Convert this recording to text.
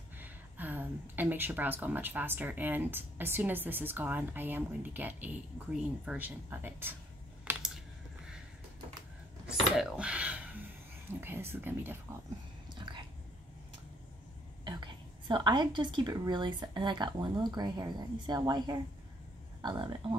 And makes your brows go much faster. And as soon as this is gone, I am going to get a green version of it. So, okay, this is gonna be difficult. Okay. Okay, so I just keep it really, and I got one little gray hair there. You see that white hair? I love it. I want